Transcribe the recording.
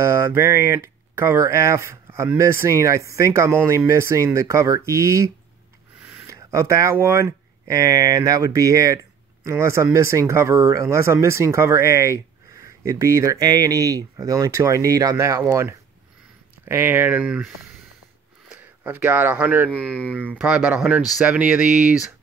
Variant cover F. I think I'm only missing the cover E of that one, and that would be it. Unless I'm missing cover A, it'd be either A and E are the only two I need on that one. And I've got 100 and probably about 170 of these.